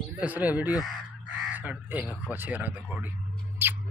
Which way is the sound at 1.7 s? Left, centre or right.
Right.